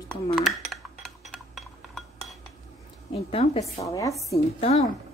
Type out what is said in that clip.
Tomate. Então, pessoal, é assim. Então,